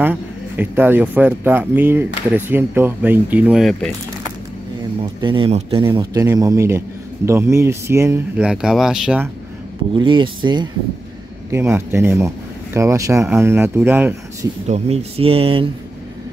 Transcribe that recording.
Está de oferta 1.329 pesos. Tenemos, mire, 2100 la caballa Pugliese. ¿Qué más tenemos? Caballa al natural, 2100.